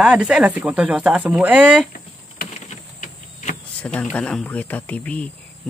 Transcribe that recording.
Di sa si konto sa asmo eh. Sedangkan ang Burita TV.